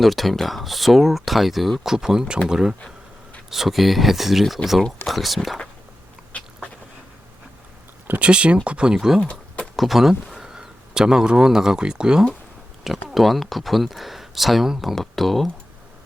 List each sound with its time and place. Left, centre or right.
0.0 s speech: centre
6.3 s a sound: left
8.2 s speech: right
8.9 s speech: centre
9.2 s a sound: left
9.7 s speech: centre
12.8 s speech: centre